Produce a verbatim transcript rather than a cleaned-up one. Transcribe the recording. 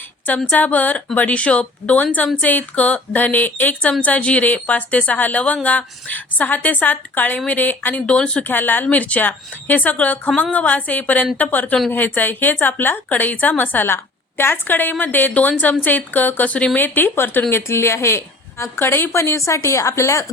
चमचाभर बडीशोप, दोन चमचे इतकं धने, एक चमचा जिरे, पाच ते सहा लवंगा, सहा ते सात काळे मिरे आणि दोन सुख्या लाल मिरच्या. हे सगळं खमंग वास येईपर्यंत परतून घ्यायचं आहे. हेच आपला कढईचा मसाला. त्याच कढईमध्ये दोन चमचे इतकं कसुरी मेथी परतून घेतलेली आहे. कढई पनीरसाठी आपल्याला.